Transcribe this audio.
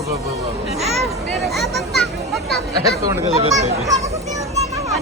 तोंड कसं करतंय ते.